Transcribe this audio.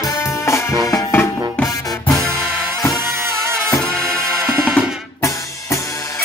(no speech)